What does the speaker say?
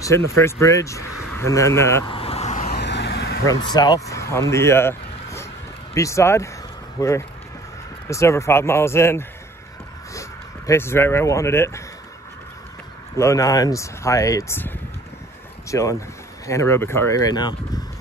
Hitting the first bridge and then run south on the beach side. We're just over 5 miles in. Pace is right where I wanted it. Low nines, high eights, chilling. Anaerobic heart rate right now.